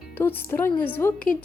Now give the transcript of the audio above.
Тут сторонні звуки.